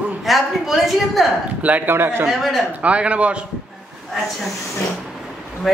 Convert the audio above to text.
হ্যাঁ, আপনি বলেছিলেন না। Light, camera, action. হ্যাঁ ম্যাডাম। হ্যাঁ, এখানে বস। আচ্ছা।